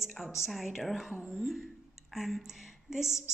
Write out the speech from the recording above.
Outside our home. This